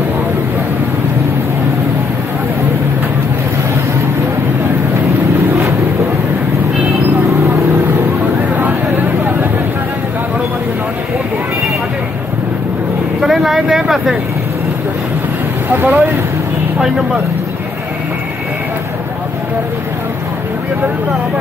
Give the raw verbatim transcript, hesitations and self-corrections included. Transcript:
चले लाए दे पैसे। अब बड़ो ही पाँच नंबर।